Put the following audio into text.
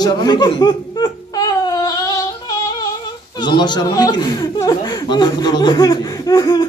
شرم نمی‌کنی؟ از الله شرم نمی‌کنی؟ من خدا را می‌کنی.